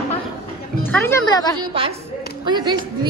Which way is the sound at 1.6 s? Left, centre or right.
Centre.